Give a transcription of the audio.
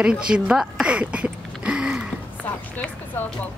Кричит, да? Сам, что я сказала?